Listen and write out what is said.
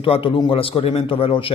Situato lungo la scorrimento veloce.